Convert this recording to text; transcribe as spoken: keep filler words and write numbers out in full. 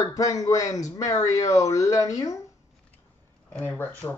Penguins, Mario Lemieux. And a retro.